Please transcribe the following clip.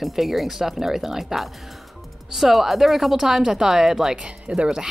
Configuring stuff and everything like that. So there were a couple times I thought I had, like, there was a